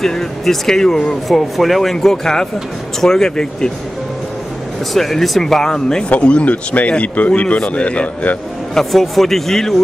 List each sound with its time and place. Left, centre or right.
0.0 s speech: centre
4.9 s speech: centre
6.0 s speech: left
8.7 s speech: centre